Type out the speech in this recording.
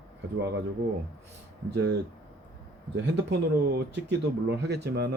가져와 가지고 이제 핸드폰으로 찍기도 물론 하겠지만은.